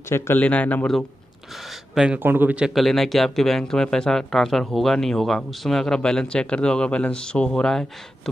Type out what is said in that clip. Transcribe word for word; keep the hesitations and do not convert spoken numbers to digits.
Check कर लेना है। नंबर दो, बैंक अकाउंट को भी चेक कर लेना है कि आपके बैंक में पैसा ट्रांसफ़र होगा नहीं होगा। उस समय अगर आप बैलेंस चेक करते हो, अगर बैलेंस शो हो रहा है तो।